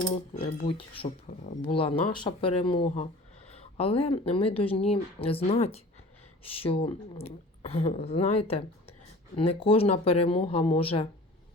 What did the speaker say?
Бути, щоб була наша перемога. Але ми повинні знати, що, знаєте, не кожна перемога може.